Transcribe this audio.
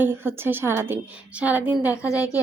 হচ্ছে সারাদিন সারাদিন দেখা যায় কি।